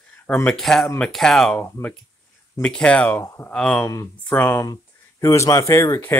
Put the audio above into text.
Or Mikau, from who was my favorite